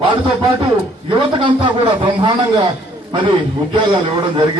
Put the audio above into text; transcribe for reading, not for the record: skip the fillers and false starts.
వాటితో పాటు యువతకంతా కూడా బ్రహ్మాండంగా మరి ఉద్యోగాలు ఇవ్వడం జరిగింది.